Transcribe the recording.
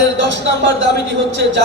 10 নম্বর দাবিটি হচ্ছে।